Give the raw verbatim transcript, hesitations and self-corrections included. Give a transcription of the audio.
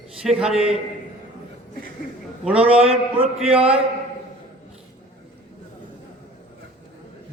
সেখানে মনোনয়ন প্রক্রিয়ায়।